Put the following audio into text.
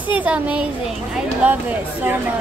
This is amazing. I love it so much.